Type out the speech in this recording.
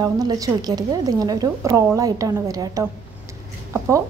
എന്നുള്ളത് ചോദിക്കരുത്, ഇതിങ്ങനെ ഒരു റോളായിട്ടാണ് വരിക കേട്ടോ. അപ്പോൾ